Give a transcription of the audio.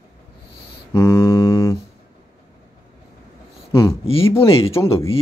2분의 1이 좀 더 위에.